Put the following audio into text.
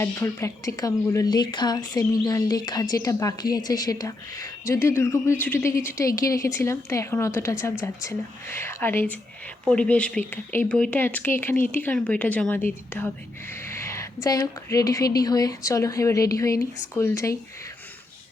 রাতভর প্র্যাকটিকামগুলো লেখা, সেমিনার লেখা, যেটা বাকি আছে সেটা। যদিও দুর্গাপুজোর ছুটিতে কিছুটা এগিয়ে রেখেছিলাম, তাই এখন অতটা চাপ যাচ্ছে না। আর এই যে পরিবেশ বিজ্ঞান, এই বইটা আজকে এখানে এটি, কারণ বইটা জমা দিয়ে দিতে হবে। যাই হোক, রেডি ফেডি হয়ে চলো এবার রেডি হয়ে নিই, স্কুল যাই।